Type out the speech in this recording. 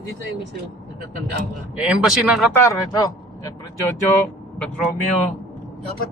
Dito yung mismo, natatandaan ko. Yung embassy ng Qatar, ito. Brad Jojo, Brad Romeo. Dapat.